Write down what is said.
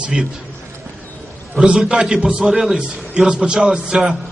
Світ. В результаті посварились і розпочалася ця.